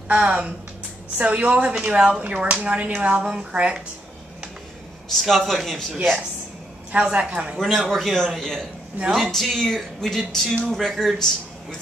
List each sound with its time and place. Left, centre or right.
0.1 s speech: right
5.2 s speech: centre
6.9 s speech: right
7.5 s a man's voice: centre